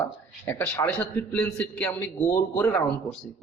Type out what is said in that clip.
একটা 7.5 fit plane সিটকে আমি গোল করে রাউন্ড করছি।